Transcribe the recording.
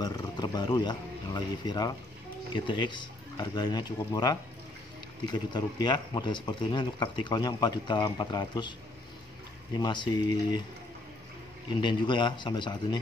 Terbaru ya, yang lagi viral, GTX, harganya cukup murah, 3 juta rupiah. Model seperti ini untuk taktikalnya 4.400.000. Ini masih inden juga ya sampai saat ini.